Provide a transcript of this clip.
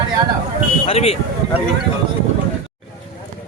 Harvi.